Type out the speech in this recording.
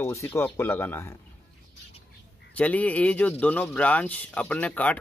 उसी को आपको लगाना है। चलिए ये जो दोनों ब्रांच अपन ने काट